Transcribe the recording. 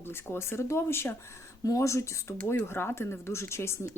Близького середовища можуть з тобою грати не в дуже чесні.